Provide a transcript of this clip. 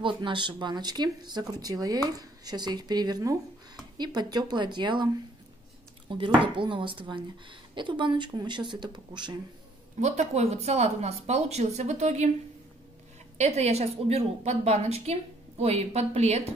Вот наши баночки. Закрутила я их. Сейчас я их переверну и под теплое одеяло уберу до полного остывания. Эту баночку мы сейчас это покушаем. Вот такой вот салат у нас получился в итоге. Это я сейчас уберу под баночки, ой, под плед.